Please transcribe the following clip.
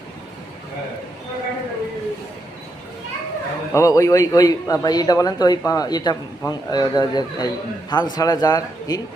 বাবা ওই ওই ওই এটা বলেন তো, ওই এটা এই হাল ছাড়া যার কি?